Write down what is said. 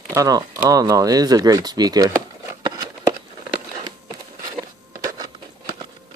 I don't know. It is a great speaker.